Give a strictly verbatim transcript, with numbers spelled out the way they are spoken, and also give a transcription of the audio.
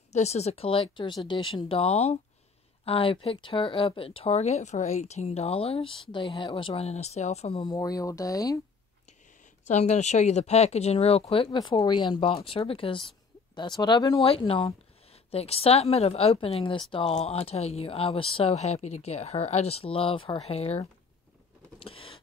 This is a collector's edition doll. I picked her up at Target for eighteen dollars. They had, was running a sale for Memorial Day. So I'm gonna show you the packaging real quick before we unbox her, because that's what I've been waiting on. The excitement of opening this doll, I tell you, I was so happy to get her. I just love her hair.